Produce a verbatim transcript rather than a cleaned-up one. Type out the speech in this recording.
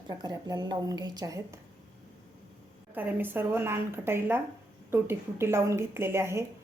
प्रकारे आपल्याला लावून घ्यायचे आहेत. प्रकारे मी सर्व नानखटाईला टुटी फ्रुटी लावून घेतलेले आहे.